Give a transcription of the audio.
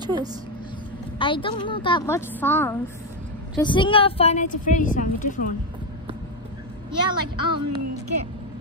Choice. I don't know that much songs. Just sing a Five Nights at Freddy's song, a different one. Yeah, like, get.